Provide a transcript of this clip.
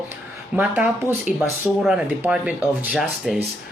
Matapos ibasura ng Department of Justice.